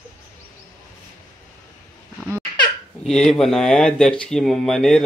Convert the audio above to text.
ये बनाया है दक्ष की मम्मा ने।